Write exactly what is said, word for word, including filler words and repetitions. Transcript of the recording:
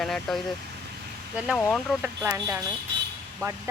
കേട്ടോ ഇത്. ഇതെല്ലാം on rooted plant ആണ്. ബഡ്.